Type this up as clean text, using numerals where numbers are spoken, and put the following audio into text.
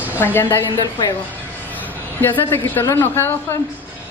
Juan ya anda viendo el juego. ¿Ya se te quitó lo enojado, Juan?